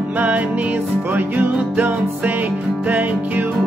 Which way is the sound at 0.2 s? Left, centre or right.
Right.